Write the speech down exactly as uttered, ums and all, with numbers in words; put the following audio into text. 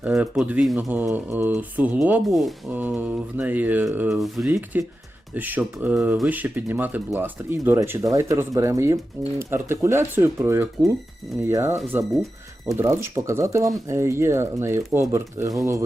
Подвійного суглобу в неї в лікті, щоб вище піднімати бластер. І, до речі, давайте розберемо її артикуляцію, про яку я забув одразу ж показати вам. Є в неї оберт голови.